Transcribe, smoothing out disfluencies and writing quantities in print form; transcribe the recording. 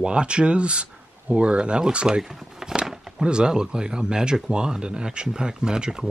Watches, or that looks like, what does that look like? A magic wand, an action-packed magic